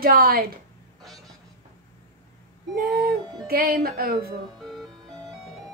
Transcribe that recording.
Died. No, game over.